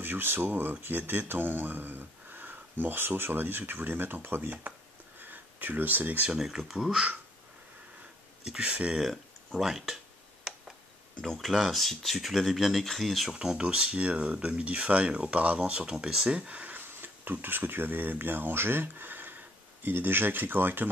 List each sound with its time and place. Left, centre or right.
0.0 s speech: right
5.2 s a sound: right
6.3 s speech: centre
8.5 s speech: right
8.9 s speech: centre
11.1 s speech: centre
13.3 s speech: centre
15.9 s speech: centre
16.3 s speech: right
16.7 s speech: right